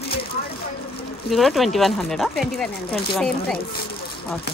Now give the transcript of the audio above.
ఇది కూడా 2100? 2100, same price. Okay.